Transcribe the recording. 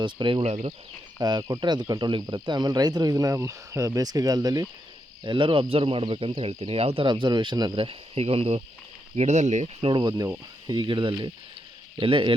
ಸ್ಪ್ರೇಗಳಾದರೂ ಕೊಟ್ಟರೆ ಅದು ಕಂಟ್ರೋಲಿಗೆ ಬರುತ್ತೆ. ಆಮೇಲೆ ರೈತರು ಇದನ್ನು ಬೇಸಿಗೆಗಾಲದಲ್ಲಿ ಎಲ್ಲರೂ ಅಬ್ಸರ್ವ್ ಮಾಡಬೇಕಂತ ಹೇಳ್ತೀನಿ. ಯಾವ ಥರ ಅಬ್ಸರ್ವೇಷನ್ ಅಂದರೆ, ಈಗ ಒಂದು ಗಿಡದಲ್ಲಿ ನೋಡ್ಬೋದು ನೀವು, ಈ ಗಿಡದಲ್ಲಿ ಎಲೆ.